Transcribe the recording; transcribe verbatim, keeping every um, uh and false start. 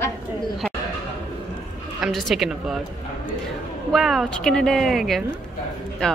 I'm just taking a vlog. Wow, chicken and egg. Oh.